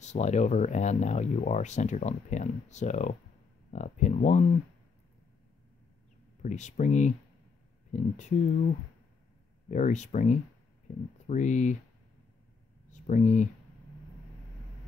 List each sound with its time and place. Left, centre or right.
0.0 s speech: left
6.4 s speech: left
9.7 s speech: left
13.0 s speech: left